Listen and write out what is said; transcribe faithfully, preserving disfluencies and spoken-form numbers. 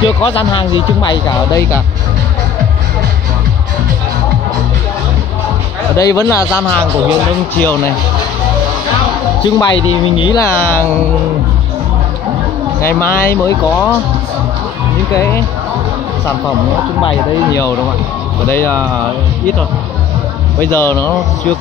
Chưa có gian hàng gì trưng bày cả ở đây cả. Ở đây vẫn là gian hàng của huyện Đông Triều này. Trưng bày thì mình nghĩ là ngày mai mới có những cái sản phẩm nó trưng bày ở đây nhiều đúng không ạ? Ở đây là ít rồi. Bây giờ nó chưa.